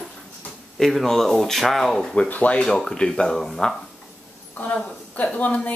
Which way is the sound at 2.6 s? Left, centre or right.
Centre.